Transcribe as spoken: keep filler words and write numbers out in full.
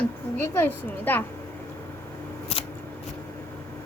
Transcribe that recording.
두 개가 있습니다.